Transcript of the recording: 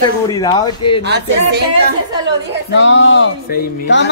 Seguridad que no A 60. Se lo dije. No. 6,000.